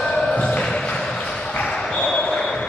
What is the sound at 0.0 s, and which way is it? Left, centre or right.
Basketball bounce, centre.